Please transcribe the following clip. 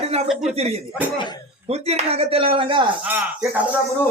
గురి తిరిగింది. గురి తిరిగినాక తెల్లారంగా ఇక కథ డబ్బులు.